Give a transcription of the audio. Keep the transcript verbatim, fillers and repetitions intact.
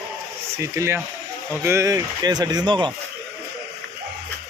സീറ്റില്ല. നമുക്ക് K S R T C നോക്കണം.